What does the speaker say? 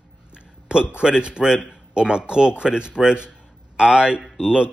Put credit spread or my call credit spreads. I look.